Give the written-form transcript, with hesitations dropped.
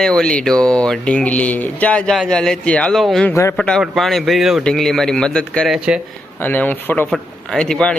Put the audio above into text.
ઓલી ઢીંગલી, જા જા જા લેતી. હાલો, હું ઘર ફટાફટ પાણી ભરી લઉં. ઢીંગલી મારી મદદ કરે છે અને હું ફટોફટ અહીંથી પાણી.